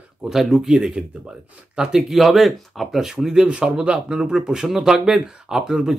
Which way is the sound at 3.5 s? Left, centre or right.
Right.